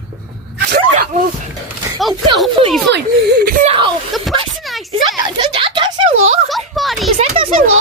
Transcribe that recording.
No! Oh, no, please, please. No! The person I said. Is that Dustin Law? Somebody. Is that Dustin Law?